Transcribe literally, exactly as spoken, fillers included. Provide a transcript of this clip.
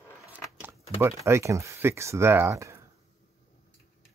But I can fix that.